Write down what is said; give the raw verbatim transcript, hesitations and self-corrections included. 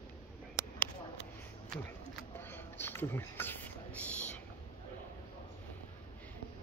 It's.